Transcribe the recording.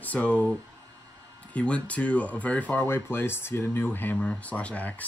So he went to a very far away place to get a new hammer slash axe.